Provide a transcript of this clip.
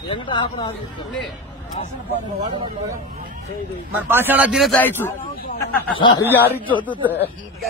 मार पासाडा दिनच आयचू। यारी जोतू ते।